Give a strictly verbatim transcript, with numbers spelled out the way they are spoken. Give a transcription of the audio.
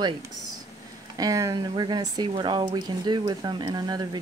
Flakes. And we're gonna see what all we can do with them in another video.